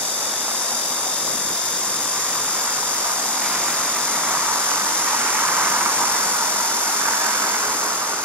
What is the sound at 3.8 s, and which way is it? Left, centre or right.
Vehicle, left.